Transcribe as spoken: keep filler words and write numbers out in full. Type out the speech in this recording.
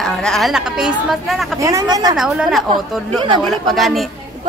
Ah, na, ah, naka-face mask na, naka-face mask na, naula na. Oh, tudlo na, wala pa gani.